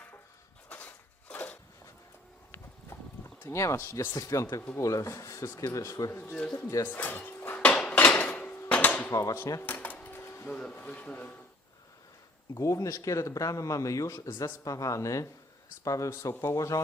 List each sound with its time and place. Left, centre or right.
0.7 s a sound: left
2.9 s clip-clop: left
3.5 s speech: left
6.3 s speech: centre
6.8 s dishes: left
7.6 s dishes: centre
7.9 s hammer: left
9.0 s speech: left
9.6 s a sound: left
10.2 s printer: left
10.4 s speech: centre
12.5 s speech: left